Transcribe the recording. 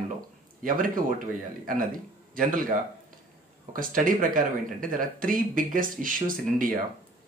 ఎవరికి ఓటు వేయాలి అన్నది జనరల్గా ఒక స్టడీ ప్రకారం ఏంటంటే, there are three biggest issues in India.